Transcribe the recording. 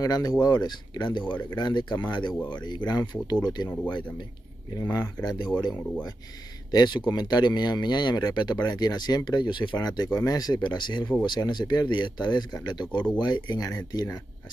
Grandes jugadores, grandes jugadores, grandes camadas de jugadores y gran futuro tiene Uruguay también. Vienen más grandes jugadores en Uruguay. Dejen su comentario, mi ñaña, mi respeto para Argentina siempre. Yo soy fanático de Messi, pero así es el fútbol, se gana, se pierde. Y esta vez le tocó Uruguay en Argentina.